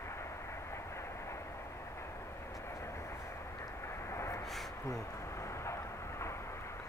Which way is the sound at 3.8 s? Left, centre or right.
Left.